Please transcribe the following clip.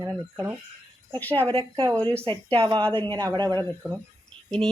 ഇങ്ങനെ നിൽക്കണു. പക്ഷെ അവരൊക്കെ ഒരു സെറ്റാവാതെ ഇങ്ങനെ അവിടെ അവിടെ നിൽക്കണു. ഇനി.